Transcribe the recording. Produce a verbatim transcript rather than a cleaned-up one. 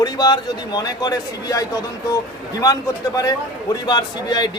পরিবার যদি মনে করে সিবিআই তদন্ত ডিমান্ড করতে পারে, পরিবার সিবিআই।